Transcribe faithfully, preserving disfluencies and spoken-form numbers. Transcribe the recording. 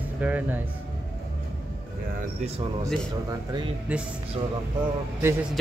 Very nice. Yeah, and this one was This- Jordan three, This Jordan four. This is.